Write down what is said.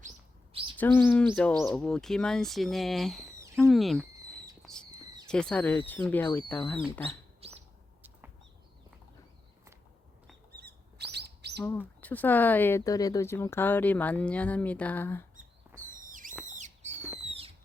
정조부 김한신의 형님 제사를 준비하고 있다고 합니다. 추사에더라도 지금 가을이 만연합니다.